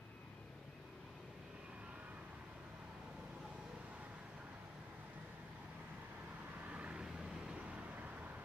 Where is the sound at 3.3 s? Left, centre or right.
Centre.